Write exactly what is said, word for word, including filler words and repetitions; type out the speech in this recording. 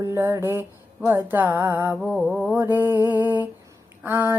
વધાવો રે. આ.